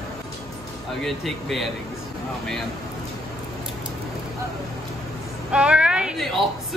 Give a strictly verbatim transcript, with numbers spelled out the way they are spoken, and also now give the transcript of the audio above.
I'm gonna take Manning's. Oh man. All right. Why are they all so